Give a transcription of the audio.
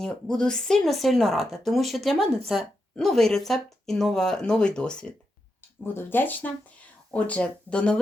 Буду сильно-сильно рада, тому що для мене це новий рецепт і новий досвід. Буду вдячна. Отже, до нових.